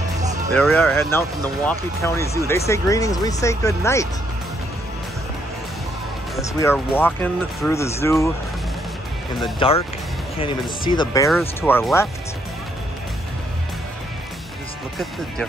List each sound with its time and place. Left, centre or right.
0.6 s speech: centre
6.3 s speech: centre
9.4 s speech: centre
11.2 s speech: centre